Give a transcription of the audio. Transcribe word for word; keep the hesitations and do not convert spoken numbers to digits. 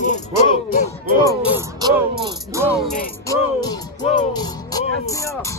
É assim, ó.